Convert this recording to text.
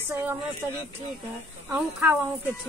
से हमर शरीर ठीक है, अहूँ खाउ, अहूँके ठीक।